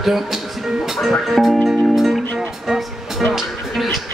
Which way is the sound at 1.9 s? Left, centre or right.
Centre.